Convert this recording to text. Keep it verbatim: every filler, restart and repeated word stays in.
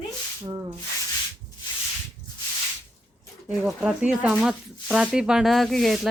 ఇగో ప్రతి సంవత్స ప్రతి పండుగకి ఇట్లా.